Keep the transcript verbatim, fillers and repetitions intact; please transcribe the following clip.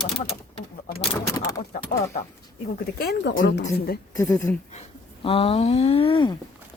아, 어, 어렵다. 어렵다. 이건 그때 깨는 거 어렵다 같은데. 두두둔. 아.